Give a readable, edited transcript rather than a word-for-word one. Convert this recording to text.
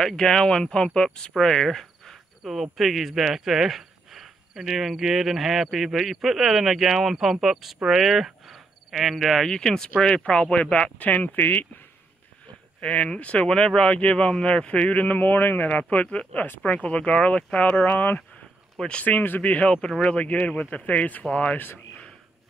Gallon pump up sprayer. The little piggies back there. They're doing good and happy, but you put that in a gallon pump up sprayer, and you can spray probably about 10 feet. And so whenever I give them their food in the morning, that I sprinkle the garlic powder on, which seems to be helping really good with the face flies.